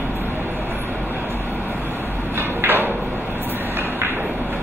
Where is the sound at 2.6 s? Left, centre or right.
Right.